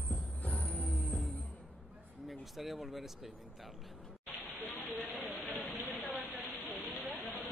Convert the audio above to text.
Me gustaría volver a experimentarla.